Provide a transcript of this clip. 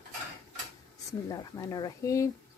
بسم الله الرحمن الرحيم.